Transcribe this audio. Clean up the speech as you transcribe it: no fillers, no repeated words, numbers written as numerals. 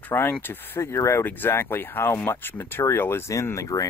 Trying to figure out exactly how much material is in the grain.